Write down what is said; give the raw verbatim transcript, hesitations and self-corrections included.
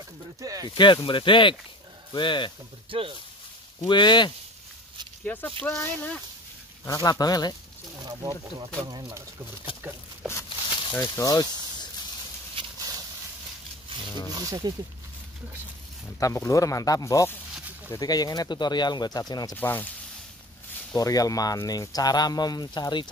Gege gembredek. Gue. Gembredek. Gue. Biasa bae lah. Anak labangnya, Lek. Ora apa-apa, labang enak gemredekan. Guys, terus. Bisa iki. Mantap, mbok lur, mantap, mbok. Jadi kayak ini tutorial buat cacing nang Jepang. Tutorial maning, cara mencari.